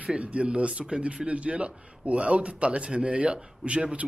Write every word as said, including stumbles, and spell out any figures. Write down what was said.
الفعل ديال السكان ديال ال village ديالها، وعاودت طلعت هنايا وجابت.